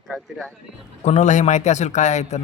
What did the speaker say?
काहीतरी आहे. कोणालाही माहिती असेल काय आहे तर.